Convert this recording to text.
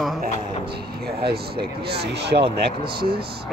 And he has like these seashell necklaces.